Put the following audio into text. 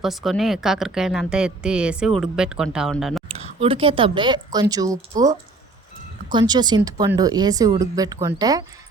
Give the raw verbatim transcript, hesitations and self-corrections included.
పోసుకొని కాకరకాయని అంతా ఎత్తి వేసి ఉడకబెట్టుకుంటా ఉన్నాను. ఉడికేటప్పుడే కొంచెం ఉప్పు, కొంచెం చింతపండు వేసి ఉడకబెట్టుకుంటే.